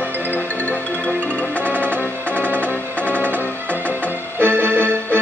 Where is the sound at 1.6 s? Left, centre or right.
Right.